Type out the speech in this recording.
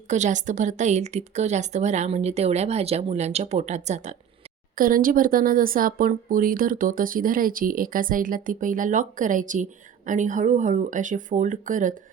जितकं जास्त भरता येईल तितकं जास्त भरा, म्हणजे तेवढ्या भाज्या मुलांच्या पोटात जातात. करंजी भरताना जसं आपण पुरी धरतो तशी धरायची. एका साईडला ती पहिला लॉक करायची आणि हळूहळू असे फोल्ड करत.